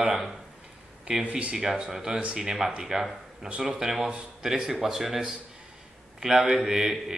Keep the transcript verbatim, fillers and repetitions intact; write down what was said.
Que en física, sobre todo en cinemática, nosotros tenemos tres ecuaciones claves de